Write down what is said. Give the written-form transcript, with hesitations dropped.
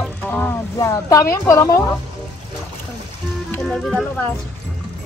Ah, ya. ¿Está bien? ¿Podemos uno? Se me olvidaron los vasos.